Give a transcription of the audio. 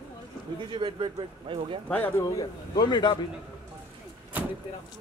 Nidhi ji wait wait wait. भाई हो गया। भाई अभी हो गया, 2 मिनट अभी।